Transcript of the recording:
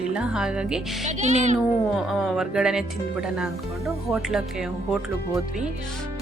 ಇಲ್ಲ. ಹಾಗಾಗಿ ಇನ್ನೇನು ಹೊರ್ಗಡೆನೆ ತಿಂದ್ಬಿಡೋಣ ಅಂದ್ಕೊಂಡು ಹೋಟ್ಲಿಗೆ ಹೋದ್ವಿ.